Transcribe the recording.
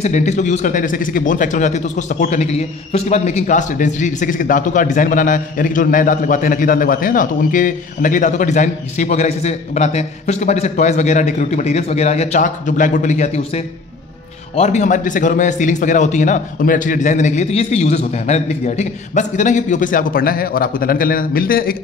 Dentist लोग use करते हैं, जैसे किसी के बोन फ्रैक्चर हो जाती है तो उसको सपोर्ट करने के लिए। फिर उसके बाद making cast density, जैसे किसी के दांतों का डिजाइन बनाना है, यानी कि जो नए दांत लगवाते हैं, नकली दांत लगवाते हैं ना, तो उनके नकली दांतों का डिजाइन शेप वगैरह इसी से बनाते हैं। फिर उसके बाद जैसे टॉयज वगैरह, डेकोरेटिव मटेरियल्स वगैरह, या चाक जो ब्लैक बोर्ड पर लिखी जाती है उससे, और भी हमारे जैसे घरों में सीलिंग्स वगैरह होती है ना, उनमें अच्छी डिजाइन देने के लिए, तो ये इसके यूजेस होते हैं, मैंने लिख दिया है, ठीक है। बस इतना ही पीओपी से आपको पढ़ना है और आपको इतना लर्न कर लेना। मिलते हैं एक।